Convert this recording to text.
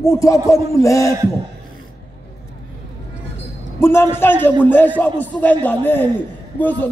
Kuthiwa khona umlepho. Kunamhlanje kuleshwa kusuka enganeni kuze.